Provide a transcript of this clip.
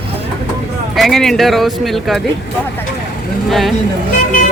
എങ്ങനെയുണ്ട് rose milk? അതി.